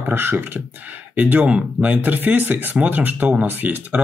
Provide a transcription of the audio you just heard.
Прошивки. Идем на интерфейсы и смотрим, что у нас есть.